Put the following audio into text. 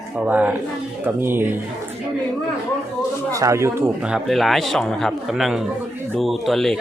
เพราะว่าก็มี ชาว YouTube นะครับหลายๆช่องนะครับกำลังดูตัวเลข